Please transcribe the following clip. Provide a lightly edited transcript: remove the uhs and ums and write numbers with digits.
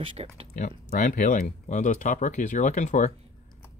Script. Yep, Ryan Poehling, one of those top rookies you're looking for.